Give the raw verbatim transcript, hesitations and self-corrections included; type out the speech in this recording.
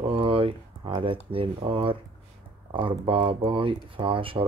I على اتنين R، أربعة pi في عشرة.